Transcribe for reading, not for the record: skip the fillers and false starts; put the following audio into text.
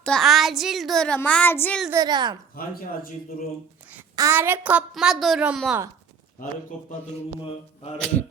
Acil durum, acil durum. Hangi acil durum? Arı kopma durumu. Arı kopma durumu mu? Arı.